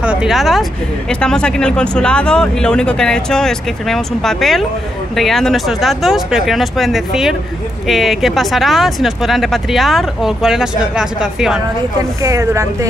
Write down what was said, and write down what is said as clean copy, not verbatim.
Tiradas. Estamos aquí en el consulado y lo único que han hecho es que firmemos un papel rellenando nuestros datos, pero que no nos pueden decir qué pasará, si nos podrán repatriar o cuál es la situación. Bueno, dicen que durante